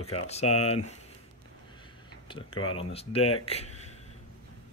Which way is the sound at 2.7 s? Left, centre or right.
Centre.